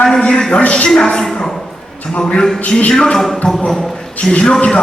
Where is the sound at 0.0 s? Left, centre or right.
Centre.